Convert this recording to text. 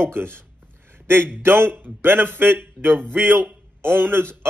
Brokers. They don't benefit the real owners.